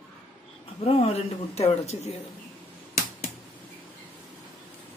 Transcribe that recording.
அப்புறம் 2 முட்டை உடச்சி.